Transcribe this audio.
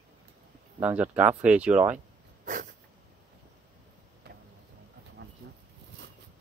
Đang giật cá phê chưa đói.